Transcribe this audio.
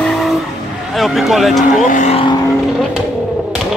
Aí o picolé de coco.